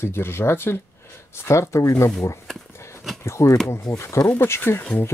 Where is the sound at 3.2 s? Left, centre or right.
Left.